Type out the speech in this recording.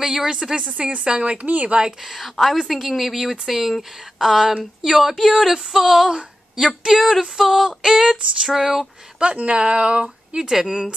But you were supposed to sing a song like me. Like, I was thinking maybe you would sing, you're beautiful, you're beautiful, it's true. But no, you didn't.